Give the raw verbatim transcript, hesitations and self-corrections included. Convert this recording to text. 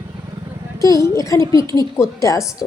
কেই এখানে পিকনিক করতে আসতো।